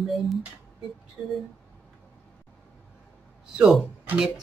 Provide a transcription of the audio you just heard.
Moment bitte. So, jetzt.